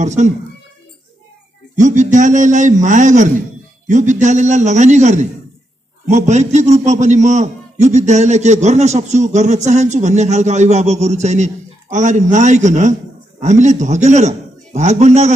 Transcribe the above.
गर्छन्। यो विद्यालयलाई माया गर्ने, यो विद्यालयलाई लगानी गर्ने, म वैयक्तिक रूपमा पनि म यो विद्यालयलाई के गर्न सक्छु, गर्न चाहन्छु भन्ने खालका अभिभावकहरू चाहिँ नि अगाडि नआइकन हामीले धकेलेर भागबन्डा।